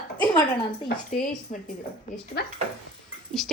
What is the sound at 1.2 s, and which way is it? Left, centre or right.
Speech, centre.